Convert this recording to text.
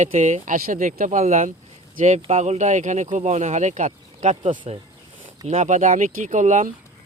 এতে এসে দেখতে পারলাম যে পাগলটা এখানে খুব অনাহারে কাঁদতেছে। না পাদে আমি কি করলাম?